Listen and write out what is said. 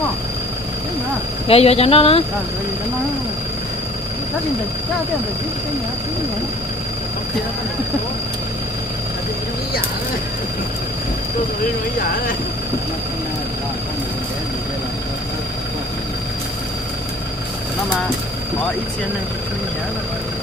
Cái vô cho nó đó. Nó mà có ít tiền này.